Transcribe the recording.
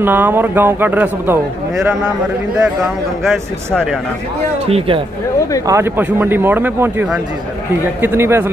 नाम और गांव का एड्रेस बताओ। मेरा नाम अरविंद है, गांव गंगा है, सिरसा, हरियाणा। ठीक है, आज पशु मंडी मोड़ में पहुंचे हो? हाँ जी सर। ठीक है, कितनी भैंस?